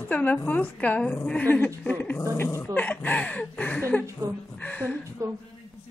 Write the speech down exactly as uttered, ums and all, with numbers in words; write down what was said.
Jsem na fouskách. Toničku, Toničku, Toničku, Toničku.